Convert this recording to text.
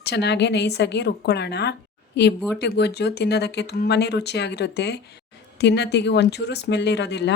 ಚೆನ್ನಾಗಿ ನೈಸಾಗಿ ರುಬ್ಕೊಳ್ಳೋಣ. ಈ ಬೋಟಿ ಗೊಜ್ಜು ತಿನ್ನೋದಕ್ಕೆ ತುಂಬಾ ರುಚಿಯಾಗಿರುತ್ತೆ. ತಿನ್ನತ್ತಿಗೆ ಒಂಚೂರು ಸ್ಮೆಲ್ ಇರೋದಿಲ್ಲ.